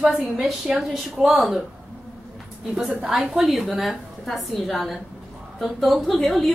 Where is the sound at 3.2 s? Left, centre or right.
Centre.